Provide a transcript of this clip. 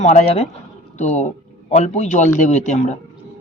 মারা যাবে। তো অল্পই জল দেবো এতে আমরা।